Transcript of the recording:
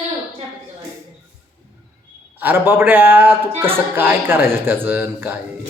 चहापत्तीच्या बाजूला. अरे बाबड्या, तू कसं काय करायचं त्याचं आणि काय?